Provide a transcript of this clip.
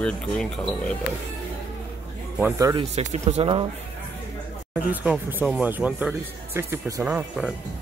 Weird green colorway, but 130, 60% off? Why are these going for so much? 130, 60% off, but.